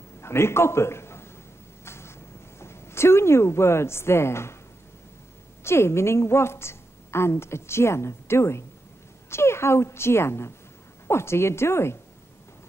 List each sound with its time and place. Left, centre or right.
0.2 s a man's voice: left
1.9 s vehicle: left
2.6 s a woman's voice: left
5.6 s a woman's voice: left